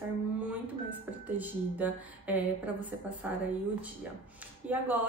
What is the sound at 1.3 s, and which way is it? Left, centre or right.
A woman's voice, centre.